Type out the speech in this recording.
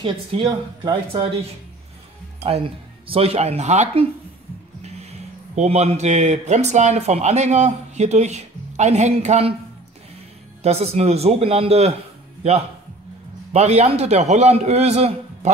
Jetzt hier gleichzeitig solch einen Haken, wo man die Bremsleine vom Anhänger hier durch einhängen kann. Das ist eine sogenannte, ja, Variante der Hollandöse.